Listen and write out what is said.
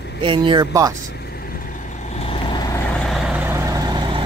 in your bus.